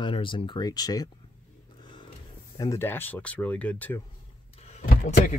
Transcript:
Is in great shape, and the dash looks really good too. We'll take a